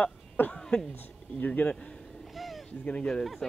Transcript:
She's gonna get it so.